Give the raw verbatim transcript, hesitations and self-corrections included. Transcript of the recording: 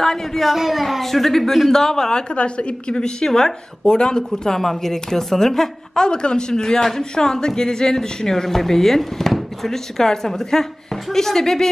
Saniye Rüya. Şurada bir bölüm daha var arkadaşlar. İp gibi bir şey var. Oradan da kurtarmam gerekiyor sanırım. Heh, al bakalım şimdi Rüyacığım. Şu anda geleceğini düşünüyorum bebeğin. Bir türlü çıkartamadık. Heh, işte bebeğin.